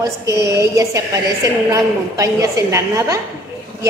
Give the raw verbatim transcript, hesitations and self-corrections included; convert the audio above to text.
Es que ella se aparece en unas montañas en la nada. Y